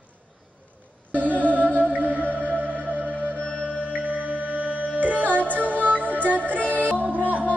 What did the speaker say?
ราชวงศ์จักรีพระม